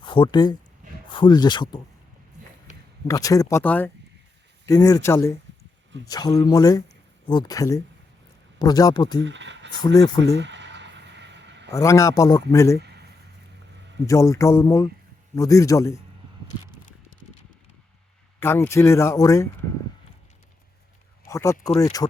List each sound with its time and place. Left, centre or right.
0.0 s speech: centre
3.1 s speech: centre
9.2 s speech: right
9.8 s speech: centre
10.3 s a sound: right
11.7 s speech: centre
14.1 s speech: centre
18.3 s speech: centre
21.2 s speech: centre